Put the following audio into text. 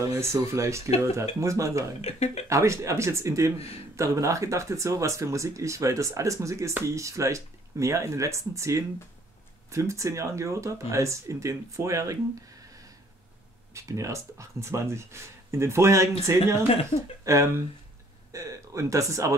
Damals so vielleicht gehört hat, muss man sagen. Habe ich jetzt in dem darüber nachgedacht jetzt so, was für Musik ich, weil das alles Musik ist, die ich vielleicht mehr in den letzten 10, 15 Jahren gehört habe, als in den vorherigen, ich bin ja erst 28, in den vorherigen 10 Jahren. Und das ist aber